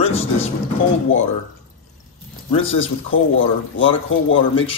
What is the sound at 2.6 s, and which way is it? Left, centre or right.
Speech, left.